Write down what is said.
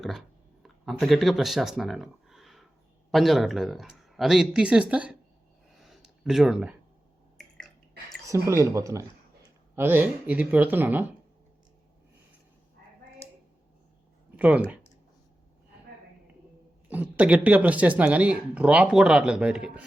ఇక్కడ అంత గట్టిగా ప్రెస్ చేస్తున్నాను నేను, పని జరగట్లేదు. అదే ఇది తీసేస్తే ఇటు చూడండి, సింపుల్గా వెళ్ళిపోతున్నాయి. అదే ఇది పెడుతున్నాను చూడండి, అంత గట్టిగా ప్రెస్ చేసినా కానీ డ్రాప్ కూడా రావట్లేదు బయటికి.